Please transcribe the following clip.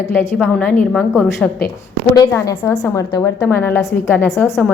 अडकल्याची भावना निर्माण करू शकते. पुढे जाण्यास असमर्थ, वर्तमानाला स्वीकारण्यास असमर्थ.